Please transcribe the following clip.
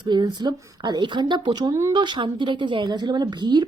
Experience ছিল। আর এখানটা প্রচণ্ড শান্তির একটা জায়গা ছিল, মানে ভিড়।